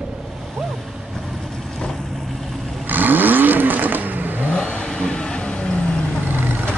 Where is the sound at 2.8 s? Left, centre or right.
Right.